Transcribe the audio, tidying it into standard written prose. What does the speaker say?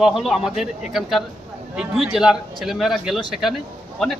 হলো আমাদের এখানকার এই দুই জেলার ছেলেমেয়েরা গেল সেখানে অনেক।